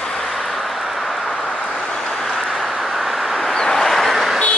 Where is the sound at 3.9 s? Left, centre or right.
Centre.